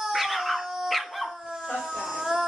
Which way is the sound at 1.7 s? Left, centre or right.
Centre.